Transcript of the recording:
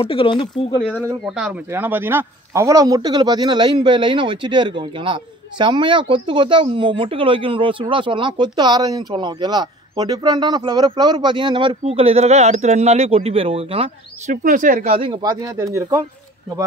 மொட்டுகள் வந்து பூக்கள் இதழ்கள் கொட்ட ஆரம்பிச்சு. ஏன்னா பார்த்தீங்கன்னா அவ்வளோ மொட்டுகள் பார்த்தீங்கன்னா லைன் பை லைனாக வச்சுட்டே இருக்கும், ஓகேங்களா? செம்மையாக கொத்து கொத்தாக மொட்டுகள் வைக்கணும் ரோஸ் கூட சொல்லலாம், கொத்து ஆரஞ்சுன்னு சொல்லலாம், ஓகேங்களா? ஒரு டிஃப்ரெண்ட்டான ஃப்ளவர் பார்த்தீங்கன்னா இந்த மாதிரி பூக்கள் இதழ்கள் அடுத்த 2 நாள்லேயே கொட்டி போயிடும், ஓகேங்களா? ஸ்டிப்னஸே இருக்காது. இங்கே பார்த்தீங்கன்னா தெரிஞ்சிருக்கும். இங்கே.